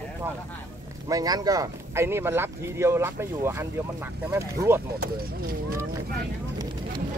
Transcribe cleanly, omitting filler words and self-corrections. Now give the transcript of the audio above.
ช่อง ไม่งั้นก็ไอ้นี่มันรับทีเดียวรับไม่อยู่อันเดียวมันหนักใช่ไหมรวดหมดเลย